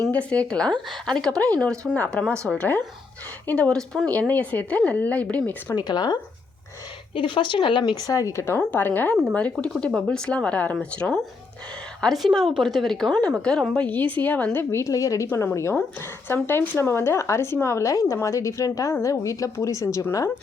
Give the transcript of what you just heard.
இங்கே சேர்க்கலாம். அதுக்கப்புறம் இன்னொரு ஸ்பூன் நான் அப்புறமா சொல்கிறேன். இந்த ஒரு ஸ்பூன் எண்ணெயை சேர்த்து நல்லா இப்படி மிக்ஸ் பண்ணிக்கலாம். இது ஃபஸ்ட்டு நல்லா மிக்ஸ் ஆகிக்கிட்டோம். பாருங்கள், இந்த மாதிரி குட்டி குட்டி பபுள்ஸ்லாம் வர ஆரம்பிச்சிரும். அரிசி மாவு பொறுத்த வரைக்கும் நமக்கு ரொம்ப ஈஸியாக வந்து வீட்டிலையே ரெடி பண்ண முடியும். சம்டைம்ஸ் நம்ம வந்து அரிசி மாவில் இந்த மாதிரி டிஃப்ரெண்ட்டாக வந்து வீட்டில் பூரி செஞ்சோம்னா.